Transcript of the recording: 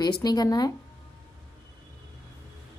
Waste नहीं करना है।